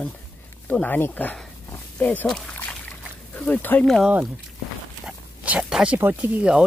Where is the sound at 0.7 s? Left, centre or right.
Centre.